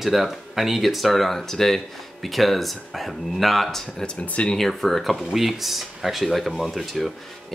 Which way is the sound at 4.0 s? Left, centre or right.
Left.